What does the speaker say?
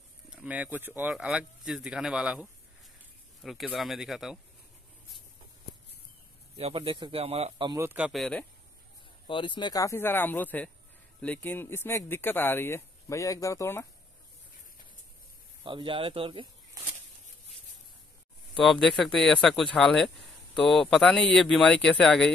मैं कुछ और अलग चीज़ दिखाने वाला हूँ, रुकिए ज़रा मैं दिखाता हूँ। यहाँ पर देख सकते हैं हमारा अमरूद का पेड़ है और इसमें काफ़ी सारा अमरूद है, लेकिन इसमें एक दिक्कत आ रही है। भैया एक ज़रा तोड़ना, अभी जा रहे तोड़ के। तो आप देख सकते हैं ऐसा कुछ हाल है। तो पता नहीं ये बीमारी कैसे आ गई।